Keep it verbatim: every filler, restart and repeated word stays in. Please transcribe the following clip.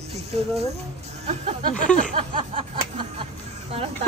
Picture na naman. Parang.